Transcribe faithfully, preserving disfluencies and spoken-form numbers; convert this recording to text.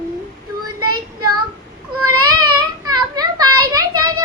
তুই করে আমরা বাইরে চলে।